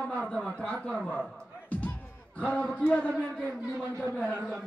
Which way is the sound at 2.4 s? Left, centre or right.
Centre.